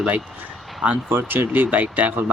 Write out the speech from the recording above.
Bike. Unfortunately বাইকটা এখন।